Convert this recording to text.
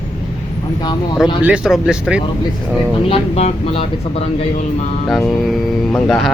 Ang kamo, ang Robles Street. Robles Street. Oh. Ang landmark malapit sa Barangay Hall, Ng Manggahan.